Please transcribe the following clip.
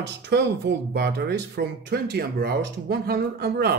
12-volt batteries from 20 ampere hours to 100 ampere hours.